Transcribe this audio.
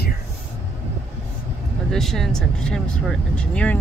Auditions, entertainment support, engineering.